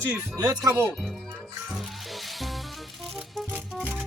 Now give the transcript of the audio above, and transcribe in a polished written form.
লেজ খাবো।